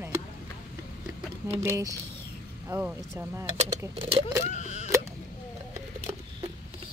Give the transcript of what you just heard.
Maybe. Oh, it's a mad. Okay.